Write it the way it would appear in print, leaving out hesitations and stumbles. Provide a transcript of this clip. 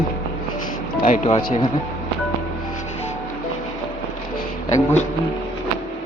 লাইটও আছে এখানে। এক বছর।